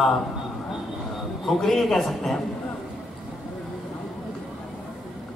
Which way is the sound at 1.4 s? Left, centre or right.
Centre.